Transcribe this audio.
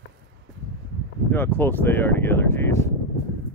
Look how close they are together, jeez.